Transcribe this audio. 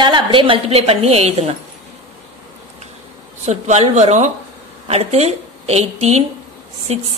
அப்படியே மல்டிப்ளை பண்ணி எழுதுங்க. ஸோ 12 வரும். அடுத்து 18, 6.